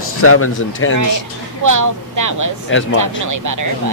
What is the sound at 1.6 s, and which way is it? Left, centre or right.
Speech, right.